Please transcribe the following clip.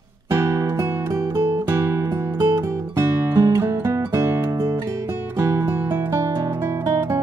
(no speech)